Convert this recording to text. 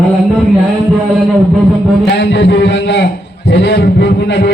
వాళ్ళందరికీ న్యాయం చేయాలనే ఉద్దేశంతో న్యాయం చేసే విధంగా చర్యలు పూనుకున్నటువంటి.